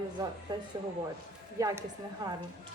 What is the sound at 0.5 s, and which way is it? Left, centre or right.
Speech, centre.